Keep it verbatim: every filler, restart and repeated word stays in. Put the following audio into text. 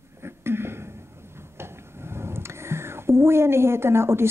Oenigheterna och de